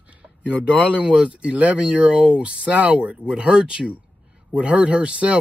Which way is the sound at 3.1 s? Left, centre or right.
Right.